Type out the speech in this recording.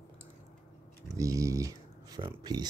The front piece.